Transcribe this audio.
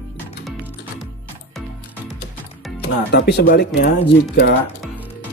Nah, tapi sebaliknya jika